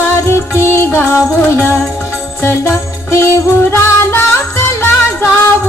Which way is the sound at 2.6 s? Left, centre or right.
Left.